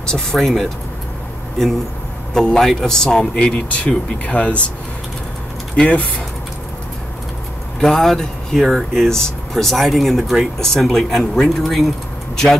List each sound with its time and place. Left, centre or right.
0.1 s speech: centre
2.3 s speech: centre
5.8 s speech: centre
7.8 s speech: centre